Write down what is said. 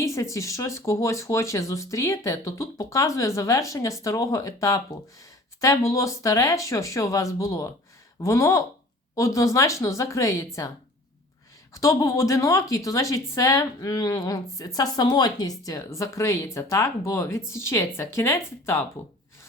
Місяці щось когось хоче зустріти, то тут показує завершення старого етапу. Те було старе, що у вас було, воно однозначно закриється. Хто був одинокий, то значить ця самотність закриється, так? Бо відсічеться кінець етапу.